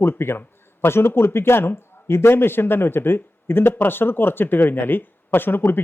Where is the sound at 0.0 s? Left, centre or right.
Left.